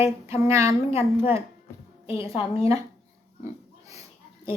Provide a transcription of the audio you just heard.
ทำงานเหมือนกันเพื่อน เอกสามีนะ